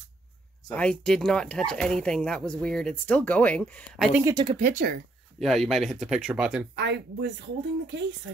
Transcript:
I did not touch anything. That was weird. It's still going. I think it took a picture. Yeah, you might have hit the picture button. I was holding the case.